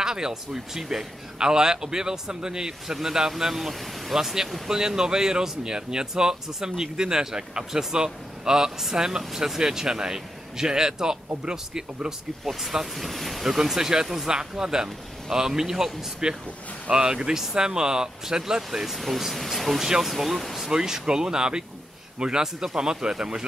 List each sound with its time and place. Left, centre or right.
0.0 s speech: centre
12.4 s speech: centre
20.7 s speech: centre